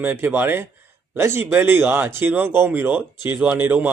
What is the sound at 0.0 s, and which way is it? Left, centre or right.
Speech, right.